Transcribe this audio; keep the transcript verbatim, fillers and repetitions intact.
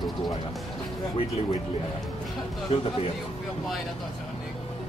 Sukua ja Widdly Widdlyä ja kyllä te tiedätte. Juppi on paidaton, se on niinku.